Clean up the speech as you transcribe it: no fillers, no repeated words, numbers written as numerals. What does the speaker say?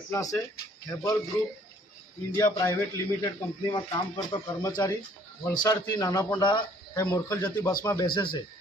ઘટના છે. Haber group India private limited કંપનીમાં કામ કરતો કર્મચારી વલસાડથી નાનાપોંઢા એ મોરખલ જતી બસમાં બેસે છે.